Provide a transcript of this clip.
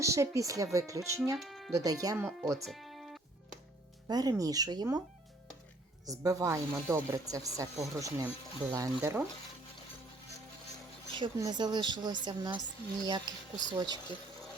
Лише після виключення додаємо оцет. Перемішуємо, збиваємо добре це все погружним блендером, щоб не залишилося в нас ніяких кусочків.